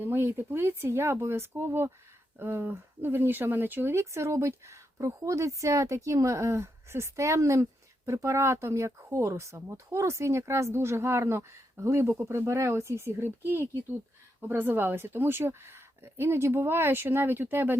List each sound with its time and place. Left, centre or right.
0.0 s a woman's voice: right
4.0 s a woman's voice: right